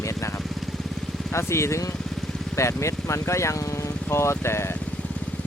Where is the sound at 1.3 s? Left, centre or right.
Left.